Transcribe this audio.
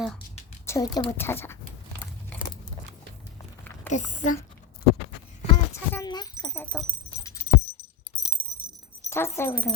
절대 못 찾아. 됐어. 하나 찾았네, 그래도. 찾았어요, 그러면.